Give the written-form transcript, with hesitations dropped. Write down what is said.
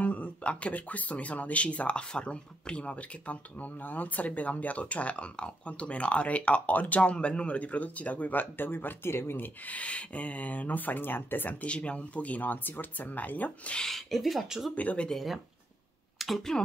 Anche per questo mi sono decisa a farlo un po' prima, perché tanto non sarebbe cambiato, cioè quantomeno ho già un bel numero di prodotti da cui partire, quindi non fa niente se anticipiamo un pochino, anzi forse è meglio. E vi faccio subito vedere il primo.